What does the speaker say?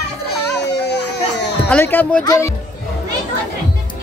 Alay kamo dyan.